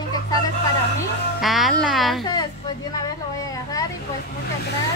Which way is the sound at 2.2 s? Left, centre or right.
Centre.